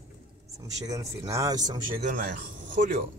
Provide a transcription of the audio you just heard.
Estamos chegando no final, estamos chegando a Julio.